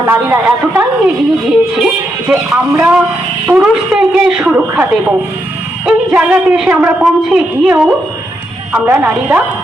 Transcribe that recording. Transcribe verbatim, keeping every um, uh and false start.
নারীরা এতটাই এগিয়ে গিয়েছি যে আমরা পুরুষদেরকে সুরক্ষা দেব, এই জায়গাতে এসে আমরা পৌঁছে গিয়েও আমরা নারীরা।